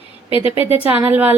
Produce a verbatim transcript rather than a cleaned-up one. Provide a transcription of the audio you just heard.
పెద్ద పెద్ద ఛానల్ వాళ్ళు.